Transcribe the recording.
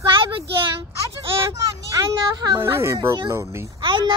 Again. I just broke my knee. I know how much Man, you ain't broke no knee. I know.